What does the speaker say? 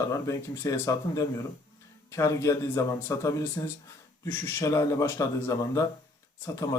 Var. Ben kimseye satın demiyorum. Kar geldiği zaman satabilirsiniz. Düşüş şelale başladığı zaman da satamaz.